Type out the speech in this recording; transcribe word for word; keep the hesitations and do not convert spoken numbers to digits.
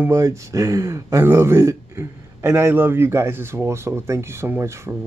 Much. I love it. And I love you guys as well, so thank you so much for